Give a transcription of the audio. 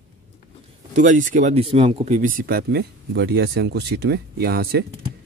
तो गाइस इसके बाद इसमें हमको पीवीसी पाइप में बढ़िया से हमको सीट में यहाँ से।